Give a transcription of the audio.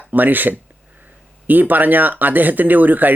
മനുഷ്യൻ ഈ പറഞ്ഞ അദ്ദേഹത്തിന്റെ ഒരു